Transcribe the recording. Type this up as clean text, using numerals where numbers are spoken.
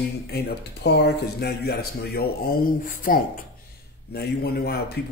Ain't up to par because now you got to smell your own funk. Now you wonder why people